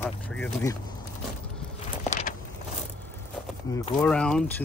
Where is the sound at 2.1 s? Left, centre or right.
Centre.